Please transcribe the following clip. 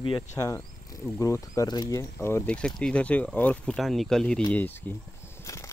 भी अच्छा ग्रोथ कर रही है और देख सकते हैं इधर से और फुटा निकल ही रही है इसकी।